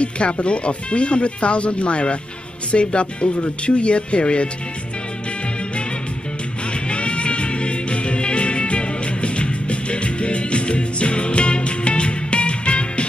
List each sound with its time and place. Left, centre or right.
0.0 s speech: left
6.7 s music: left